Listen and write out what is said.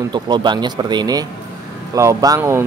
Untuk lubangnya seperti ini. Lubang.